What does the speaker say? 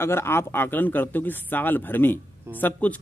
अगर आप आकलन करते हो कि साल भर में सब कुछ।